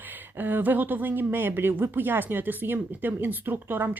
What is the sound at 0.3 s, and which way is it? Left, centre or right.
Speech, right.